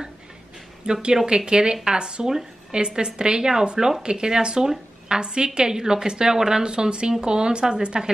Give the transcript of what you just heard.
Yo quiero que quede azul esta estrella o flor, que quede azul. Así que lo que estoy aguardando son 5 onzas de esta gelatina.